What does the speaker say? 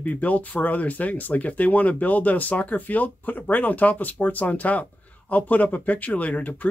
Be built for other things. Like if they want to build a soccer field, put it right on top of Sports on Tap. I'll put up a picture later to prove.